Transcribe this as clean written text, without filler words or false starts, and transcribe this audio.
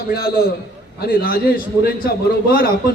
मिळालं आणि राजेश मोरेंच्या बरोबर आपण.